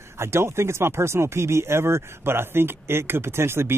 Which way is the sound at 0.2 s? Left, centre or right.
Right.